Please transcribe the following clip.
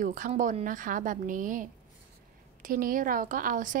อยู่ข้างบนนะคะแบบนี้ ทีนี้เราก็เอาเส้น